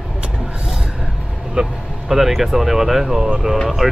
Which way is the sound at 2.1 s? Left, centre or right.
Centre.